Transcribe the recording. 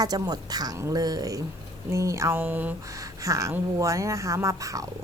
จะหมดถังเลย นี่เอา หางวัวเนี่ยนะคะมาเผา